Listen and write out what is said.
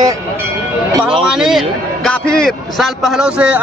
पहलवानी काफी साल पहले से।